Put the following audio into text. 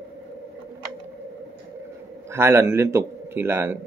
Hai lần liên tục thì là.